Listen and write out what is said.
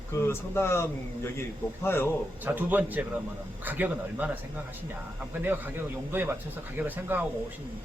그 상담력이 높아요. 자, 두 번째 그러면은 가격은 얼마나 생각하시냐? 아까 내가 가격을 용도에 맞춰서 가격을 생각하고 오신.